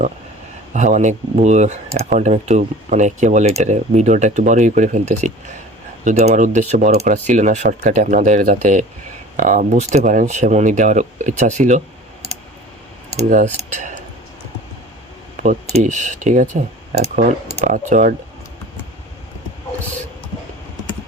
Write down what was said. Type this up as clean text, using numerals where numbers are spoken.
অনেক অ্যাকাউন্ট আমি একটু মানে কে বলে এটারে, ভিডিওটা একটু বড়ই করে ফেলতেছি। যদিও আমার উদ্দেশ্য বড় করা ছিল না, শর্টকাটে আপনাদের যাতে বুঝতে পারেন সেমনই দেওয়ার ইচ্ছা ছিল। জাস্ট 25, ঠিক আছে। এখন পাসওয়ার্ড।